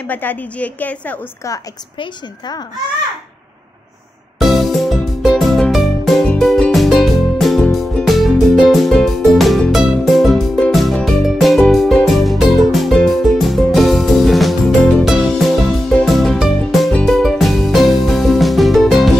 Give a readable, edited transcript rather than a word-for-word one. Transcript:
बता दीजिए कैसा उसका एक्सप्रेशन था।